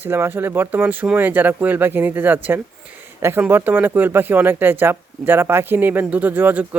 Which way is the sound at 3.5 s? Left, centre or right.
Right.